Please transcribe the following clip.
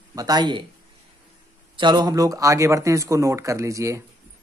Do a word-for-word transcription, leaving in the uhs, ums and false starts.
बताइए। चलो हम लोग आगे बढ़ते हैं, इसको नोट कर लीजिए।